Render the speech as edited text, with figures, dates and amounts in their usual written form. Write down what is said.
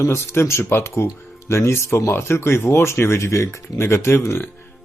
Natomiast w tym przypadku lenistwo ma tylko i wyłącznie wydźwięk negatywny.